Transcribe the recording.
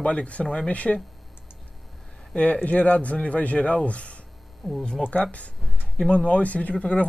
Trabalho que você não vai mexer. Gerados, ele vai gerar os mockups. E manual, esse vídeo que eu estou gravando.